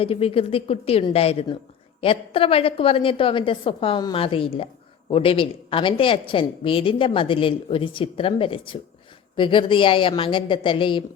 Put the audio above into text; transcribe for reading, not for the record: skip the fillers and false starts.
ഒരു വികൃതിക്കുട്ടി ഉണ്ടായിരുന്നു. എത്ര വഴക്ക് പറഞ്ഞിട്ടും അവന്റെ സ്വഭാവം മാറിയില്ല. ഒടുവിൽ അവന്റെ അച്ഛൻ വീടിന്റെ മതിലിൽ ഒരു ചിത്രം വരച്ചു. വികൃതിയായ മകന്റെ തലയും